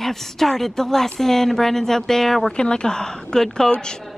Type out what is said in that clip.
I have started the lesson. Brandon's out there working like a good coach.